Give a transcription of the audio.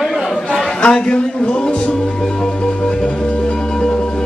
I getting lonesome.